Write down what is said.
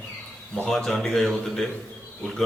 മഹാചാണ്ഡിക യോഗത്തിന്റെ.